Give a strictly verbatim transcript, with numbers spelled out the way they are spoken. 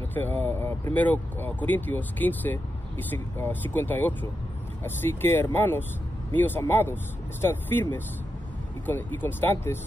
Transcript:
Uh, uh, primero uh, Corintios quince y ci- uh, cincuenta y ocho. Así que, hermanos míos amados, estad firmes y, con- y constantes.